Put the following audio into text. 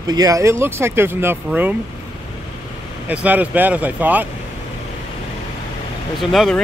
But yeah, it looks like there's enough room. It's not as bad as I thought. There's another